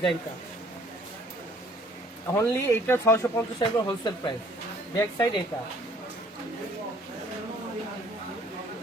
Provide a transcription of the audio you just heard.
ডিজাইনটা অনলি এটা 650 টাকা wholesale price. Back side এটা।